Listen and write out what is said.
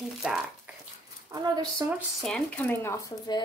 Back. Oh no, there's so much sand coming off of it.